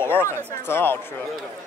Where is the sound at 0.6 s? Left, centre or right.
Left.